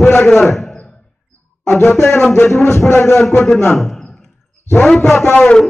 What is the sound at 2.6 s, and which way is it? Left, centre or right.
Speech, left.